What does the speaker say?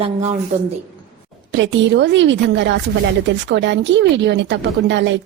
ఉంటుంది. ప్రతిరోజు ఈ విధంగా రాశి ఫలాలు తెలుసుకోవడానికి వీడియోని తప్పకుండా లైక్.